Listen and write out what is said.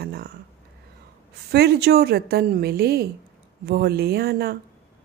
फिर जो रतन मिले वह ले आना।